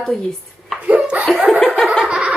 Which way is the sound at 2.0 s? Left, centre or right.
Centre.